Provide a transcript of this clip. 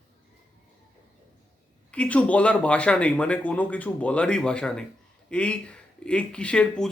কিছু বলার ভাষা নেই, মানে কোনো কিছু বলারই ভাষা নেই। এই এই কিসের পুজো?